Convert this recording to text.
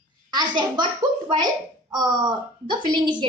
as they have got cooked while the filling is getting.